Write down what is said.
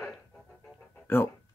No.